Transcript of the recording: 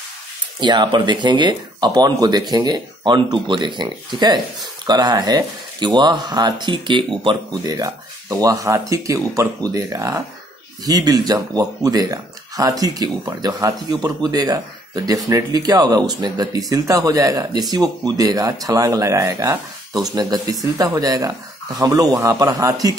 यहाँ पर देखेंगे, अपॉन को देखेंगे, ऑन टू को देखेंगे, ठीक है। कह रहा है कि वह हाथी के ऊपर कूदेगा, तो वह हाथी के ऊपर कूदेगा, he will jump, वह कूदेगा हाथी के ऊपर। जब हाथी के ऊपर कूदेगा तो डेफिनेटली क्या होगा, उसमें गतिशीलता हो जाएगा। जैसे वो कूदेगा, छलांग लगाएगा, तो उसमें गतिशीलता हो जाएगा। तो हम लोग वहां पर हाथी।